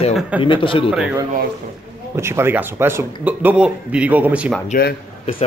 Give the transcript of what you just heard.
Mi metto seduto. Prego, il vostro. Non ci fate caso. Adesso dopo vi dico come si mangia, eh. Questa.